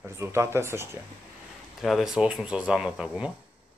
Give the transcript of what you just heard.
Резултатът е същия. Трябва да е съосно с задната гума.